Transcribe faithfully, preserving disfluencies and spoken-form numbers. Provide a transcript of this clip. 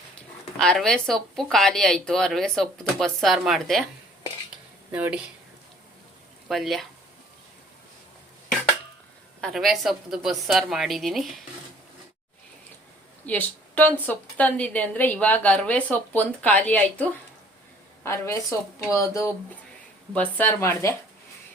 ಅರವೆ ಸೊಪ್ಪು ಖಾಲಿ ಆಯಿತು. ಅರವೆ ಸೊಪ್ಪುದು ಬಸ್ಸಾರು ಮಾಡಿದೆ ನೋಡಿ. ಪಲ್ಯ, ಅರವೆ ಸೊಪ್ಪುದು ಬಸ್ಸಾರು ಮಾಡಿದ್ದೀನಿ. ಎಷ್ಟೊಂದು ಸೊಪ್ಪು ತಂದಿದ್ದೆ ಅಂದರೆ, ಇವಾಗ ಅರವೆ ಸೊಪ್ಪು ಒಂದು ಖಾಲಿ ಆಯಿತು. ಅರವೆ ಸೊಪ್ಪು ಅದು ಬಸ್ಸಾರು ಮಾಡಿದೆ.